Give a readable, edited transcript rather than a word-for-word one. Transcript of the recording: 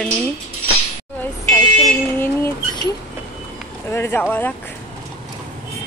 নিয়ে নি। সাইকেল নিয়ে নিয়েছি, এবারে যাওয়া যাক।